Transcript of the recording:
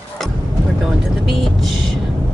We're going to the beach.